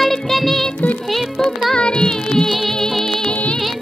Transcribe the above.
धड़कने तुझे पुकारे।